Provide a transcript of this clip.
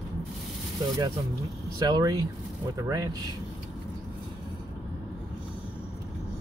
So we got some celery with the ranch.